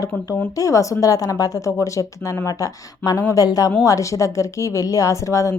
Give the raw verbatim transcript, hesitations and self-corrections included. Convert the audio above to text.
ఆడుకుంటూ ఉంటే వసుంధర తన భర్తతో కూడా చెప్తుందన్నమాట, మనము వెళ్దాము హరీష్ దగ్గరికి వెళ్ళి ఆశీర్వాదం.